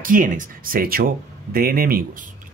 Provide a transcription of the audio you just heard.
Quienes se echó de enemigos.